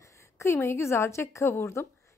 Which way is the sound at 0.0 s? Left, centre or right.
Left.